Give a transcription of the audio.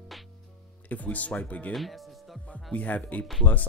If we swipe again, we have a plus